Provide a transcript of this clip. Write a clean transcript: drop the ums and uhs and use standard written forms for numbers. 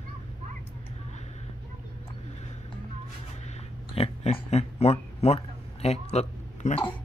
Here, here, here. More, more. Hey, look. Come here.